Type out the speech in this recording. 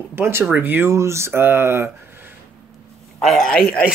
Bunch of reviews. I